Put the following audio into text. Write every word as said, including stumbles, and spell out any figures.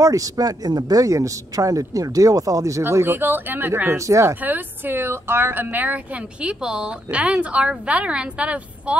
Already spent in the billions trying to, you know, deal with all these illegal, illegal immigrants, yeah. Opposed to our American people yeah. and our veterans that have fought.